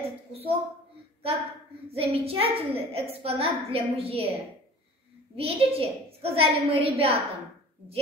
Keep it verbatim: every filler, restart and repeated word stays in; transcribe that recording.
Этот кусок как замечательный экспонат для музея. «Видите, — сказали мы ребятам, —